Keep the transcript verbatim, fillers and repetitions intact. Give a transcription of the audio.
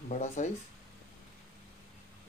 बड़ा साइज।